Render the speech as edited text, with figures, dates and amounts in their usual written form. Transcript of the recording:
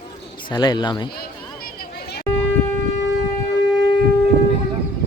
சிலை எல்லாமே.